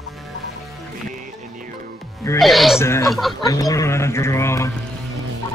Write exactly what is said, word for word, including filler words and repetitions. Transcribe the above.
Me and you. You're making me sad. I don't know how to draw.